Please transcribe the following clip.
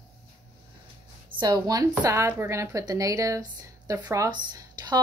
So one side we're going to put the natives, the Frost Tall.